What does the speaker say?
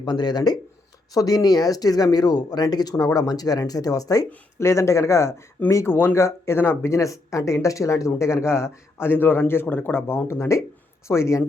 ఇబ్బంది లేదండి. సో దీన్ని యాజ్ టీజ్గా మీరు రెంట్కి ఇచ్చుకున్నా కూడా మంచిగా రెంట్స్ అయితే వస్తాయి. లేదంటే కనుక మీకు ఓన్గా ఏదైనా బిజినెస్ అంటే ఇండస్ట్రీ లాంటిది ఉంటే కనుక అది ఇందులో రన్ చేసుకోవడానికి కూడా బాగుంటుందండి. సో ఇది.